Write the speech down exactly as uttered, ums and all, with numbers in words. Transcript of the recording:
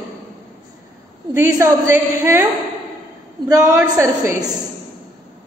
This object have broad surface.